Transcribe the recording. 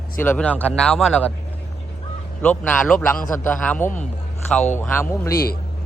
สิล่ะพี่น้อง คันหนาวมาแล้วก็หลบหน้าหลบหลังซั่นตั๊ว หามุมเข้าหามุมลี้